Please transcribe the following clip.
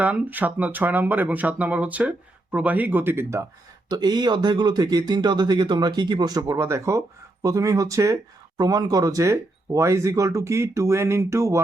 টান 6 নম্বর এবং 7 নম্বর হচ্ছে প্রবাহী গতিবিদ্যা। তো এই অধ্যায়গুলো থেকে, তিনটা অধ্যায় থেকে তোমরা কি কি প্রশ্ন পড়বা দেখো। প্রথমেই হচ্ছে প্রমাণ করো যে y is equal to কি 2n into 1।